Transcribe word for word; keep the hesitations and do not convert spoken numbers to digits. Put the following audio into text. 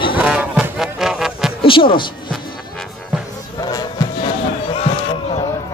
Еще раз.